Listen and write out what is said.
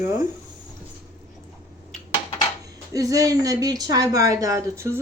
Üzerine bir çay bardağı da tuz.